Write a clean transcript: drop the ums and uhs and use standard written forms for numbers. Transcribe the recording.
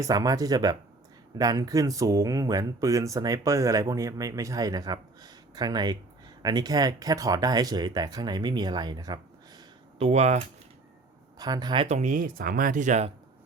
สามารถที่จะแบบ ดันขึ้นสูงเหมือนปืน sniper อะไรพวกนี้ไม่ใช่นะครับ ข้างในอันนี้แค่ถอดได้เฉยแต่ข้างในไม่มีอะไรนะครับ ตัว พานท้ายตรงนี้สามารถที่จะ